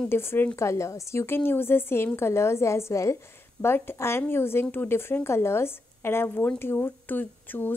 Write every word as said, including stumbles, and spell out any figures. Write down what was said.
Different colors. You can use the same colors as well, but I am using two different colors and I want you to choose.